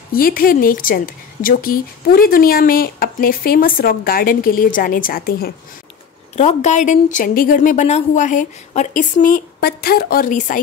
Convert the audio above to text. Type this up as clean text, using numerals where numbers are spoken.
ये थे नेकचंद, जो कि पूरी दुनिया में अपने famous rock garden के लिए जाने जाते हैं। रॉक गार्डन चंडीगढ़ में बना हुआ है और इसमें पत्थर और।